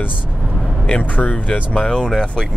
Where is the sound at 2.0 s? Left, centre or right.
Centre.